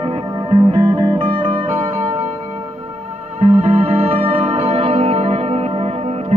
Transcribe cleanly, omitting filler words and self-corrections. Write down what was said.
(no speech)